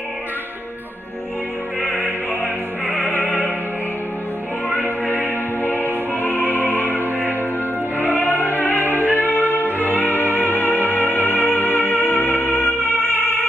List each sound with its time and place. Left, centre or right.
1.9 s music: left
3.1 s music: left
5.0 s music: left
8.2 s music: left
8.8 s music: right
9.1 s music: left